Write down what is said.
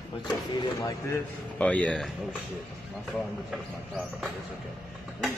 Put your feet in like this. Oh yeah. Oh shit. My phone looks like my top, but it's okay.